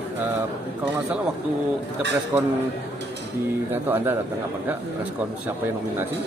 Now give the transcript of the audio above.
Kalau nggak salah waktu kita preskon di, nggak tahu Anda datang apa enggak, preskon siapa yang nominasi.